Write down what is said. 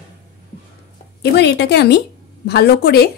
এবার এটাকে আমি ভালো করে